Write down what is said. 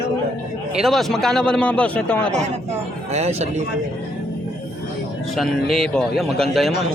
Ito boss, magkano ba ng mga boss nito nga to? Ayan, 1,000 yan. 1,000. Yan, maganda naman.